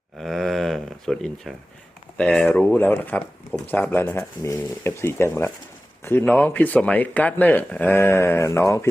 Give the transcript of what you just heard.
สวนอินชา แต่รู้แล้วนะครับ ผมทราบแล้วนะฮะ มี FC แจ้งมาแล้ว คือน้องพิสมัยการ์ดเนอร์ น้องพิ